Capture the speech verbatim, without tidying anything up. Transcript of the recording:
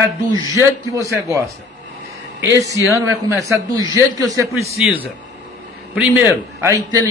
Do jeito que você gosta. Esse ano vai começar do jeito que você precisa. Primeiro, a inteligência.